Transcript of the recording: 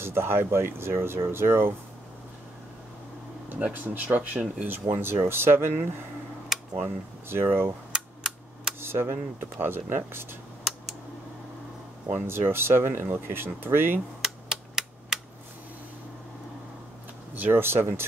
This is the high byte 000. The next instruction is 107, 107, deposit next. 107 in location 3. 072.